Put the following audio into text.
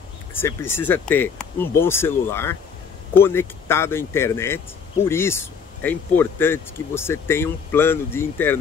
Você precisa ter um bom celular conectado à internet. Por isso é importante que você tenha um plano de internet.